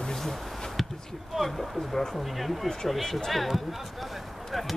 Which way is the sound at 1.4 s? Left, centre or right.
Centre.